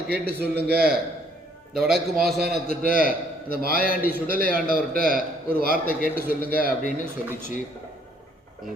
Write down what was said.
கேட்டு சொல்லுங்க, இந்த வடக்கு மாசாணத்திட்ட இந்த மாயாண்டி சுடலை ஆண்டவர்கிட்ட ஒரு வார்த்தை கேட்டு சொல்லுங்க அப்படின்னு சொல்லிச்சு.